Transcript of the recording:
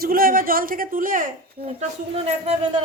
মাছগুলো এবার জল থেকে তুলে একটা শুকনো ন্যাকড়া বেঁধে।